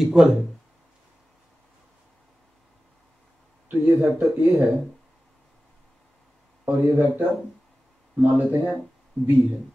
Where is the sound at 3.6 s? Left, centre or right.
Right.